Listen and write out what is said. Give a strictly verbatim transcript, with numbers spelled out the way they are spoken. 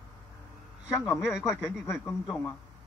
香港没有一块田地可以耕种啊。